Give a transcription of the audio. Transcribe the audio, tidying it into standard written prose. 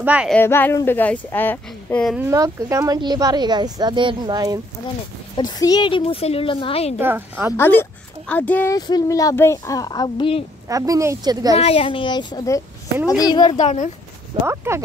ബാലുണ്ട് guys. നോക്ക്, കമന്റിൽ പറയുക ഗായ്സ്, അതേ നായും. അതന്നെ, ഒരു CID മൂസയിലുള്ള നായുണ്ട്. അത് അതേ ഫിലിമിൽ അഭിനയിച്ചത് നായാണ് ഗൈസ്. അത് ഇവർതാണ്. നോക്കാം.